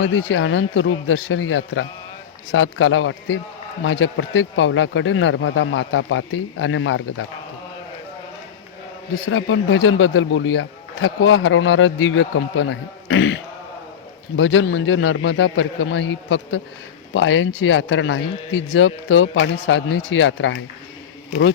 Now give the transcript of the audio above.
नर्मदेची अनंत रूप दर्शन यात्रा. साधकाला वाटते, माझ्या प्रत्येक पावलाकडे नर्मदा माता पाहते आणि मार्ग दाखवते. दुसरा आपण भजनबद्दल बोलूया. थकवा हरवणारं दिव्य कंपन आहे. भजन म्हणजे नर्मदा परिक्रमा ही फक्त पायांची यात्रा नाही, ती जप, तप आणि साधनेची यात्रा आहे. रोज.